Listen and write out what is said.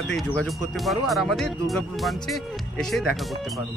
যোগাযোগ করতে পারো আর আমাদের দুর্গাপুর ব্রাঞ্চে এসে দেখা করতে পারো।